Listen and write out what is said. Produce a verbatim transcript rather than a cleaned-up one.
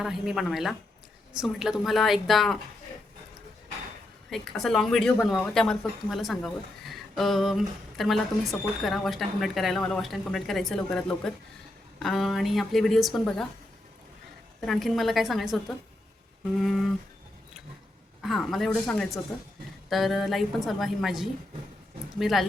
आहे मी बनवायला. सो म्हटलं तुम्हाला एकदा एक असा लाँग व्हिडिओ बनवावा, त्यामार्फत तुम्हाला सांगावं. अम, तर मला तुम्ही सपोर्ट करा watch time complete करायला. मला watch time complete करायचं लवकरात लवकर आणि आपले व्हिडिओज पण बघा. तर आणखीन मला काय सांगायचं होतं? हम्म, हां, मला एवढं सांगायचं होतं. तर लाईव्ह पण चालू आहे माझी, तुम्ही ला.